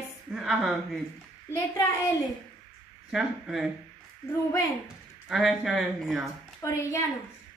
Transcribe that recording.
Letra L. Rubén. Orellana.